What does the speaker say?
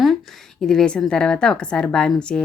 ఇది వేసిన తర్వాత ఒకసారి బాగా మిక్స్.